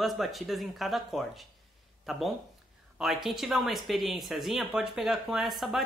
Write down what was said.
Duas batidas em cada acorde, tá bom? Ó, e quem tiver uma experiênciazinha pode pegar com essa batida.